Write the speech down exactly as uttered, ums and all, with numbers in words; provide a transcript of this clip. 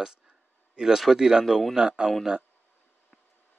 Y las fue tirando una a una.